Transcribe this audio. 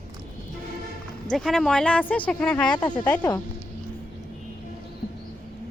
যেখানে ময়লা আছে সেখানে হায়াত আছে, তাই তো?